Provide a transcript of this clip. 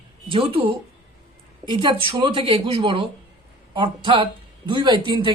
যেহেতু এটা 16 থেকে 21 বড়, অর্থাৎ 2/3 থেকে।